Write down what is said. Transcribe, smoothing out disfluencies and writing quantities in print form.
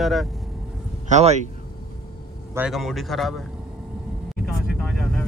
आ रहा है। हाँ भाई, भाई का मूड ही खराब है। कहाँ से कहाँ जाना है?